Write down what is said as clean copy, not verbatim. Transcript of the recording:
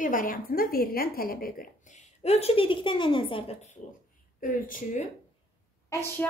B variantında verilən tələbə görə. Ölçü dedikdə nə nəzərdə tutulur? Ölçü əşya.